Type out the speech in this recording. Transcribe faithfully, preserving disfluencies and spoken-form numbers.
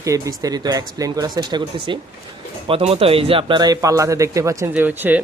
বিস্তারিত এক্সপ্লেন করার চেষ্টা করতেছি। প্রথমত এই যে আপনারা এই পাল্লাতে দেখতে পাচ্ছেন যে হচ্ছে।